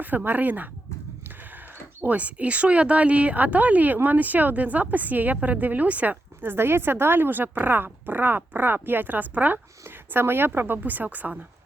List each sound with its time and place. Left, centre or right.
0.3 s a woman's voice: right
2.0 s a woman's voice: right
6.4 s a woman's voice: right
10.1 s a woman's voice: right